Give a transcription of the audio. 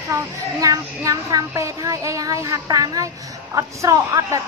ញ៉ាំថ្នាំពេទ្យហើយអីហើយហាត់ប្រាណហើយអត់ស្រកអត់បែប។